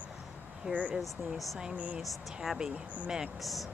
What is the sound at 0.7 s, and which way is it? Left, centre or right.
Speech, centre.